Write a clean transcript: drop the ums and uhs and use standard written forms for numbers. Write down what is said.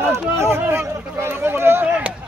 Akala ko walang.